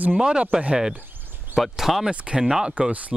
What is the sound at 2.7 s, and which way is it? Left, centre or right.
Speech, right.